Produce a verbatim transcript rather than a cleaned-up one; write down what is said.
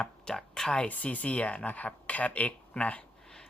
จากค่ายซีเซียนะครับ Cat X นะ